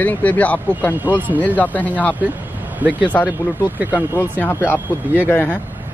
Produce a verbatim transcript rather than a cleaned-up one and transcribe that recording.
Steering पे भी आपको कंट्रोल्स मिल जाते हैं। यहाँ पे देखिए सारे ब्लूटूथ के कंट्रोल्स यहाँ पे आपको दिए गए हैं।